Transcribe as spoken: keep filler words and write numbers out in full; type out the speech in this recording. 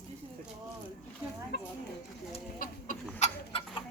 주시는 건 귀하신 것 같아요, 그게.